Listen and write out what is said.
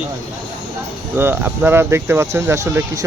তো আপনারা দেখতে পাচ্ছেন যে আসলে কৃষক।